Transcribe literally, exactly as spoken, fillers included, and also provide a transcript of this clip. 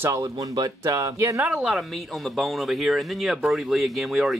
Solid one, but uh, yeah, not a lot of meat on the bone over here. And then you have Brodie Lee again. We already